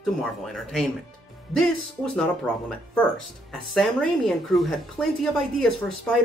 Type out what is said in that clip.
to Marvel Entertainment. This was not a problem at first, as Sam Raimi and crew had plenty of ideas for Spider.